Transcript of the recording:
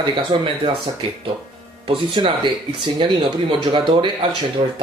Casualmente dal sacchetto. Posizionate il segnalino primo giocatore al centro del